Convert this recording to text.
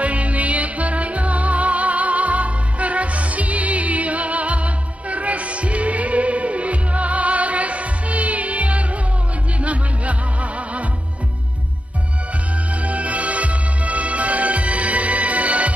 Края, Россия, Россия, Россия, Родина моя.